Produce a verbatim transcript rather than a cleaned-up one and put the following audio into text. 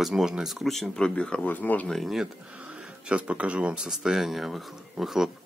Возможно, и скручен пробег, а возможно, и нет. Сейчас покажу вам состояние выхлоп.